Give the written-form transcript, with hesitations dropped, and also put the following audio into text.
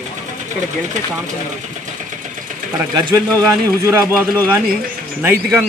ఇక్కడ గెలిచే ఛాన్స్ ఉంది. ఇక్కడ గజ్వేల్లో కానీ హుజూరాబాద్లో కానీ నైతికంగా.